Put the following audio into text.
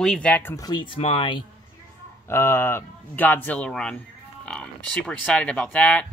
Believe that completes my Godzilla run. Super excited about that.